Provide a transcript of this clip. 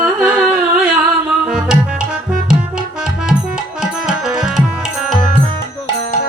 আমার।